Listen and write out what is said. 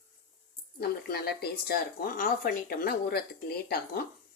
நம்மளுக்கு நல்லா டேஸ்ட்டாக இருக்கும். ஆஃப் பண்ணிட்டோம்னா ஊறத்துக்கு லேட் ஆகும்.